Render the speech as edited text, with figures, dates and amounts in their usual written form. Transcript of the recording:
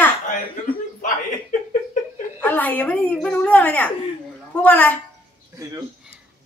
ไป อะไรไม่รู้เรื่องเลยเนี่ย พูดว่าอะไร ไม่รู้